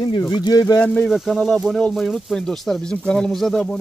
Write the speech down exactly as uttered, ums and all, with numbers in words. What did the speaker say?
Dediğim gibi videoyu beğenmeyi ve kanala abone olmayı unutmayın dostlar. Bizim kanalımıza da abone